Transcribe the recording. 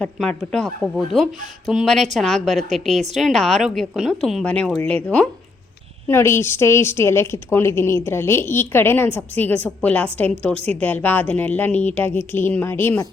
Cut ಮಾಡಿಬಿಟ್ಟು ಹಾಕ್ಕೋಬೋದು. ತುಂಬಾ ಚೆನ್ನಾಗಿ ಬರುತ್ತೆ ಟೇಸ್ಟು ಆ್ಯಂಡ್ ಆರೋಗ್ಯಕ್ಕೂ ತುಂಬಾ ಒಳ್ಳೆಯದು. ನೋಡಿ, ಇಷ್ಟೇ ಇಷ್ಟು ಎಲೆ ಕಿತ್ಕೊಂಡಿದ್ದೀನಿ ಇದರಲ್ಲಿ. ಈ ಕಡೆ ನಾನು ಸಬ್ಸಿಗೆ ಸೊಪ್ಪು ಲಾಸ್ಟ್ ಟೈಮ್ ತೋರಿಸಿದ್ದೆ ಅಲ್ವಾ, ಅದನ್ನೆಲ್ಲ ನೀಟಾಗಿ ಕ್ಲೀನ್ ಮಾಡಿ. ಮತ್ತು.